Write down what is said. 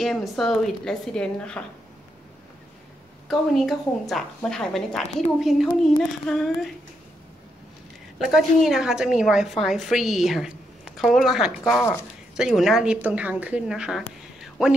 Service Residence นะคะ ก็วันนี้ก็คงจะมาถ่ายบรรยากาศให้ดูเพียงเท่านี้นะคะ แล้วก็ที่นี่นะคะจะมี Wi-Fi ฟรีค่ะ เขารหัสก็จะอยู่หน้าลิฟต์ตรงทางขึ้นนะคะ วัน